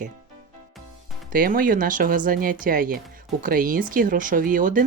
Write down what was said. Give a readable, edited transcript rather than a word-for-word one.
Темою нашого заняття є українські грошові одиниці.